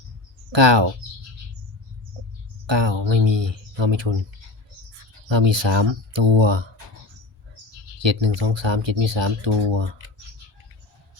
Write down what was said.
9 9ไม่มี 9ไม่ชน 9มี3ตัว 7 1 2 3 7มี3ตัว